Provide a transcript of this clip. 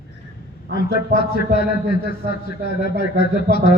आमच्या 5 सीटा आल्या, त्यांच्या 7 सीटा आल्या, बायकाच्या पातळा.